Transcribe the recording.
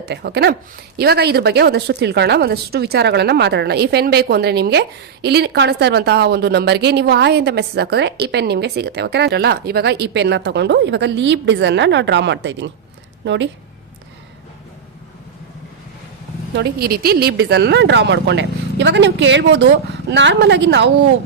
ಓಕೆನಾ? ಇವಾಗ ಇದ್ರ ಬಗ್ಗೆ ಒಂದಷ್ಟು ತಿಳ್ಕೊಳ್ಳೋಣ, ಒಂದಷ್ಟು ವಿಚಾರಗಳನ್ನ ಮಾತಾಡೋಣ. ಈ ಪೆನ್ ಬೇಕು ಅಂದ್ರೆ ನಿಮಗೆ ಇಲ್ಲಿ ಕಾಣಿಸ್ತಾ ಇರುವಂತಹ ಒಂದು ನಂಬರ್ಗೆ ನೀವು ಹಾಯ್ ಅಂತ ಮೆಸೇಜ್ ಹಾಕಿದ್ರೆ ಈ ಪೆನ್ ನಿಮಗೆ ಸಿಗುತ್ತೆ, ಓಕೆನಾ? ಅಲ್ಲ, ಇವಾಗ ಈ ಪೆನ್ನ ತಗೊಂಡು ಇವಾಗ ಲೀಪ್ ಡಿಸೈನ್ನ ನಾನು ಡ್ರಾ ಮಾಡ್ತಾ ಇದ್ದೀನಿ. ನೋಡಿ ನೋಡಿ, ಈ ರೀತಿ ಲೀಪ್ ಡಿಸೈನ್ ಡ್ರಾ ಮಾಡ್ಕೊಂಡೆ. ಇವಾಗ ನೀವು ಕೇಳ್ಬೋದು, ನಾರ್ಮಲ್ ಆಗಿ ನಾವು